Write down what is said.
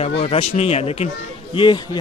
वो रश नहीं है, लेकिन ये।